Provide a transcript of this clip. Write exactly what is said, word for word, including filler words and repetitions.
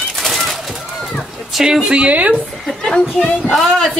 Two for you. Thank you. Oh,